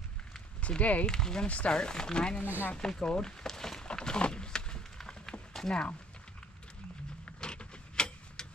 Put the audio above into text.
Today, we're going to start with 9.5 week old beeves. Now,